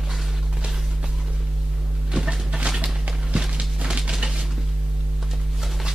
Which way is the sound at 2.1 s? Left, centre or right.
Centre.